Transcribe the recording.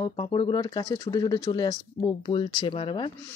পাঁপড়গুলোর কাছে ছুটে ছুটে চলে আসবো বলছে বারবার।